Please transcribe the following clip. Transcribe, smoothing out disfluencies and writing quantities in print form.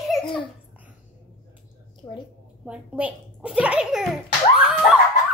Okay, ready? One. Wait. Timer.